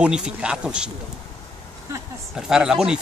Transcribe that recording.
Bonificato il sito. Per fare la bonifica.